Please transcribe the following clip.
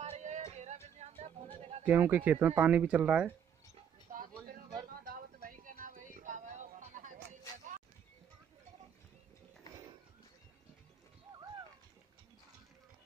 गेहूं के खेत में पानी भी चल रहा है।